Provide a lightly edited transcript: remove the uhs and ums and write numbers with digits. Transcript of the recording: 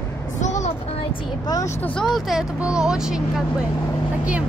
Золото найти. Потому что золото это было очень как бы таким.